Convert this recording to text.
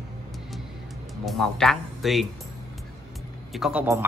Một màu trắng tuyền, chỉ có con bò.